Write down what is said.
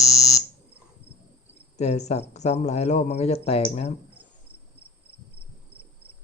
แต่สักซ้ำหลายรอบมันก็จะแตกนะครับ